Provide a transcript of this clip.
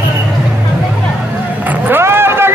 ଜୟ।